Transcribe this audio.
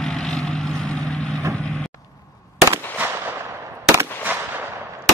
(no speech)